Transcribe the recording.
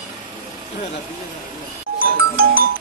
(no speech)